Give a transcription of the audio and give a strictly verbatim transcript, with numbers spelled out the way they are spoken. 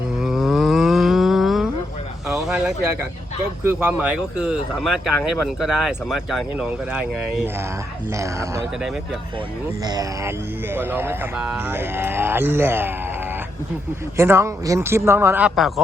อืม เอาให้ลังเทียกับก็คือความหมายก็คือสามารถกางให้มันก็ได้ สามารถกางให้น้องก็ได้ไง แหละแหละ ครับน้องจะได้ไม่เปียกฝน แหละแหละ กลัวน้องไม่สบาย แหละแหละเห็นน้องเห็นคลิปน้องนอนอ้าปาก